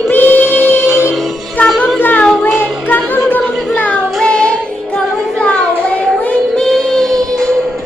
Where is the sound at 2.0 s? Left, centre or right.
Left.